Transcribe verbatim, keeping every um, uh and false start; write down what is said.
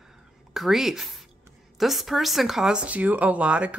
Grief. This person caused you a lot of